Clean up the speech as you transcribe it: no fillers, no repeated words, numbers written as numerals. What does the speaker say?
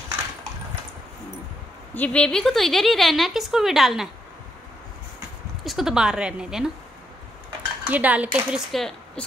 ये बेबी को तो इधर ही रहना है, किसको भी डालना है? इसको तो बाहर रहने देना। ये डाल के फिर इसको।